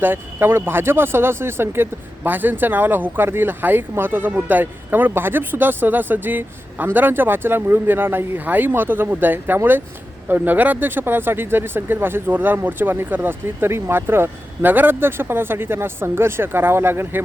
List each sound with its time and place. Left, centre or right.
0.0 s speech: right